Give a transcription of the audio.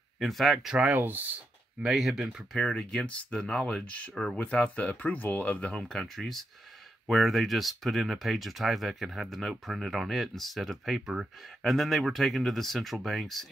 In fact, trials may have been prepared against the knowledge or without the approval of the home countries, where they just put in a page of Tyvek and had the note printed on it instead of paper, and then they were taken to the central banks.